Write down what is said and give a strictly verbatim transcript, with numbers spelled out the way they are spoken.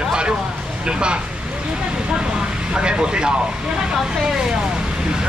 两百两，两百。啊，今无细头。你较大细咧哦。